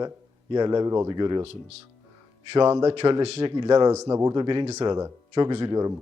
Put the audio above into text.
Yerle bir oldu görüyorsunuz. Şu anda çölleşecek iller arasında Burdur birinci sırada. Çok üzülüyorum.